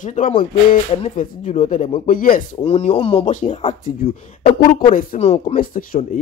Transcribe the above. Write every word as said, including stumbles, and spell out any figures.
Tó bá mọ̀ pé ẹ nífẹ̀ẹ́ sí jùlọ, tẹ̀lé mọ̀ pé yes, òun ni ó mọ bó ṣe ń act jù, ẹ kórúkọ rẹ̀ sínú comment section. Èyí.